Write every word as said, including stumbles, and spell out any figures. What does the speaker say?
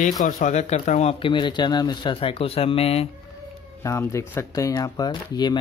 एक और स्वागत करता हूं आपके मेरे channel mister psycho Sam में। हम देख सकते हैं यहाँ पर ये मैं।